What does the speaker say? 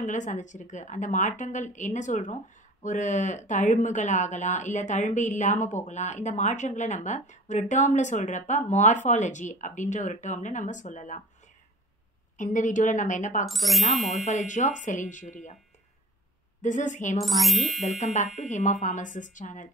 சந்திச்சிருக்கு. அந்த மாற்றங்கள் என்ன சொல்கிறோம்? ஒரு தழும்புகள் ஆகலாம், இல்லை தழும்பு இல்லாமல் போகலாம். இந்த மாற்றங்களை நம்ம ஒரு டேர்மில் சொல்கிறப்ப மார்ஃபாலஜி அப்படின்ற ஒரு டேர்மில் நம்ம சொல்லலாம். இந்த வீடியோவில் நம்ம என்ன பார்க்க போகிறோம்னா morphology of Sellinger. This is Hema Malini. Welcome back to Hema Pharmacist channel.